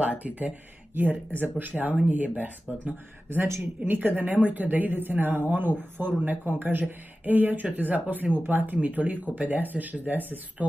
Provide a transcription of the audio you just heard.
Platite, jer zapošljavanje je besplatno. Znači, nikada nemojte da idete na onu foru, neko vam kaže, e, ja ću da te zaposlim, uplati mi toliko, 50, 60, 100.